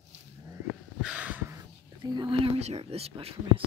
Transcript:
I think I want to reserve this spot for myself.